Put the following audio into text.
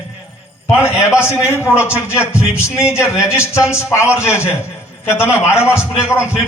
પણ એબાસિન એવી પ્રોડક્ટ છે કે જે થ્રિપ્સની જે રેઝિસ્ટન્સ પાવર જે છે કે તમે વારંવાર સ્પ્રે કરો, થ્રિપ્સ.